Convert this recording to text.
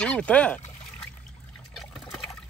Do with that?